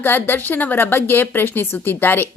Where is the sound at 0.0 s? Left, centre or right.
Left.